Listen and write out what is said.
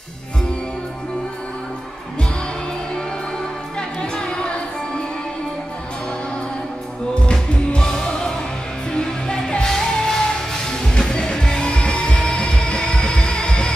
強くなれる気がした。僕を連れて。